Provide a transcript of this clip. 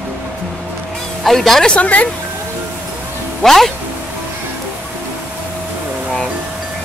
Are you done or something? What? Oh my God.